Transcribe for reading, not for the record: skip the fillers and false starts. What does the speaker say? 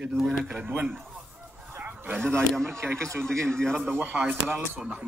Dadweyne kala duwan. Garaadada ayaa markii ay kasoo degeen diyaaradda waxa ay salaan la soo dhex.